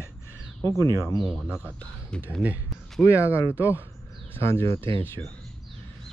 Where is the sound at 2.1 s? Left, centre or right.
Centre.